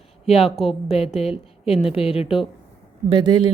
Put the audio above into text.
യാക്കോബ് ബേഥേൽ എന്ന് പേരിട്ടു. ബേഥേലിൽ.